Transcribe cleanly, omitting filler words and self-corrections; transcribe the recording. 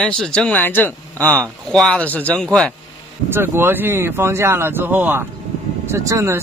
是真难挣啊，花的是真快。这国庆放假了之后啊，这挣的。